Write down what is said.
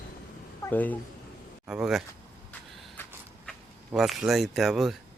हा बघा, वाचला इथे. हा बघ.